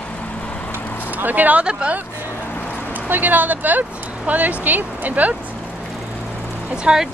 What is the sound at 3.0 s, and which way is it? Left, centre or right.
Speech, right.